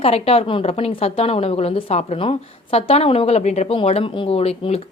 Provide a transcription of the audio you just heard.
கரெக்டாக இருக்கணுன்றப்ப நீங்கள் சத்தான உணவுகள் வந்து சாப்பிடணும். சத்தான உணவுகள் அப்படின்றப்ப உங்கள் உடம்பு உங்களுக்கு.